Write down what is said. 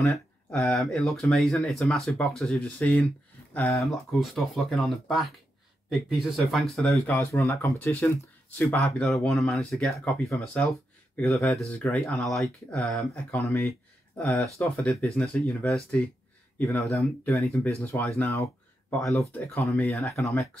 It. It looks amazing. It's a massive box, as you've just seen. A lot of cool stuff looking on the back, big pieces. So thanks to those guys for running that competition. Super happy that I won and managed to get a copy for myself, because I've heard this is great and I like economy stuff. I did business at university, even though I don't do anything business-wise now, but I loved economy and economics.